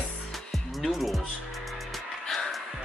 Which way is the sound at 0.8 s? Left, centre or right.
Centre.